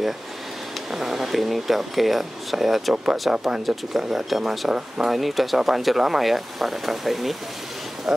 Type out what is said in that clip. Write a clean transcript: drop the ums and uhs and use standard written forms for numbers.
Ya. Nah, tapi ini udah oke ya. Saya coba, saya panjer juga nggak ada masalah. Malah ini udah saya panjer lama ya pakai baterai ini.